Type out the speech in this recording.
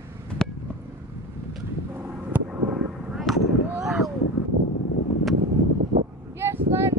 Yes, Len.